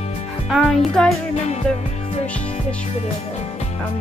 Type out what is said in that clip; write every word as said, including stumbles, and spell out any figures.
Uh, you guys remember the first fish video that I did. Um.